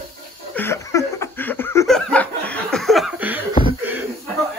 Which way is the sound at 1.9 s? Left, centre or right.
Centre.